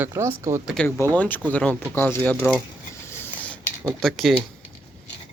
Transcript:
Краска, от таких балончиків, зараз вам покажу, я брав от такий.